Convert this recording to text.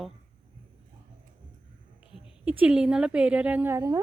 ഈ ചില്ലി എന്നുള്ള പേര് വരാൻ കാരണം?